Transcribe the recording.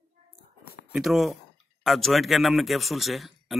મિત્રો, આ joint care નામની કેપ્સ્યુલ છે. અને